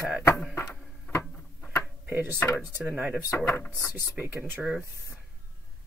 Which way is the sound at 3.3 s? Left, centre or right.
Left.